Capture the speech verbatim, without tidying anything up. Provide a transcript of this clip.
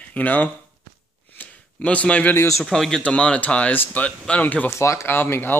You know? Most of my videos will probably get demonetized, but I don't give a fuck. I mean, I'll